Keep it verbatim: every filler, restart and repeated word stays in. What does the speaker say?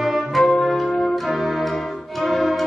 (no speech)